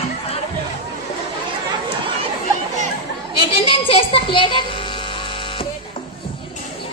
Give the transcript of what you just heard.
Attendance చేస్తా later.